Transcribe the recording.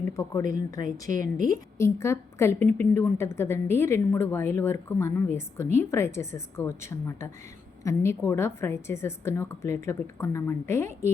పకోడీలను ట్రై చేయండి. ఇంకా కలిపిన పిండి ఉంటుంది కదండి, 2-3 వాయిల వరకు మనం వేసుకుని ఫ్రై చేసేసుకోవచ్చు అనమాట. అన్నీ కూడా ఫ్రై చేసేసుకుని ఒక ప్లేట్లో పెట్టుకున్నామంటే ఈ